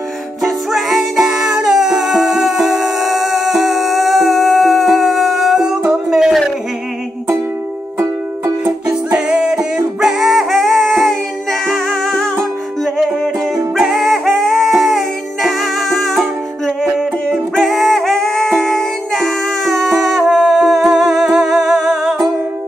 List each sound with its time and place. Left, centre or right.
0.4 s music: centre
8.0 s music: right
8.8 s music: centre